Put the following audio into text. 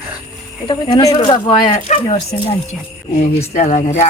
এটা এনে শুরুটা বয় জানছে। এই হিসলা লাগে।